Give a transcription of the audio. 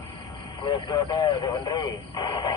Whiskey Hotel 73.